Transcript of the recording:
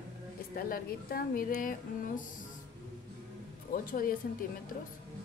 Está larguita, mide unos 8 o 10 centímetros.